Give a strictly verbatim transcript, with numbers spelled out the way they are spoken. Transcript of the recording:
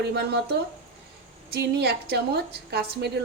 পরিমাণ মতো, চিনি এক চামচ, কাশ্মীরি।